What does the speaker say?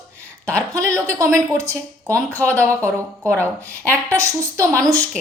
তার ফলে লোকে কমেন্ট করছে কম খাওয়া দাওয়া করো, করাও। একটা সুস্থ মানুষকে।